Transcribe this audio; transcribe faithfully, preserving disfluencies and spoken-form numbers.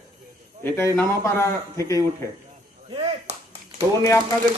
এটাই নামাপাড়া থেকেই উঠে। তো উনি আপনাদের।